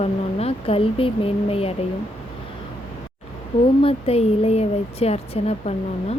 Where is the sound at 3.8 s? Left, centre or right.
Left.